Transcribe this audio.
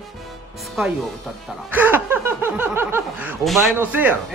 スカイを歌ったら。お前のせいやろ。